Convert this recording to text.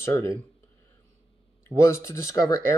Asserted, was to discover